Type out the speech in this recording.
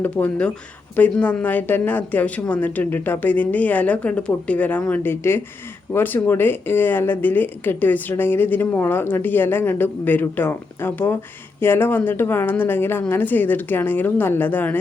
പൊന്തും. അപ്പോൾ ഇത് നന്നായിട്ട് തന്നെ അത്യാവശ്യം വന്നിട്ടുണ്ട് കേട്ടോ. അപ്പോൾ ഇതിന്റെ ഇല ഒക്കെ ഉണ്ട് പൊട്ടി വരാൻ വേണ്ടിയിട്ട് കുറച്ചും കൂടി ഇല ഇതിൽ കെട്ടി വെച്ചിട്ടുണ്ടെങ്കിൽ ഇതിന് മുള ഇങ്ങോട്ട് ഇല ഇങ്ങോട്ട് വരും കേട്ടോ. അപ്പോൾ ഇല വന്നിട്ട് വേണമെന്നുണ്ടെങ്കിൽ അങ്ങനെ ചെയ്തെടുക്കുകയാണെങ്കിലും നല്ലതാണ്.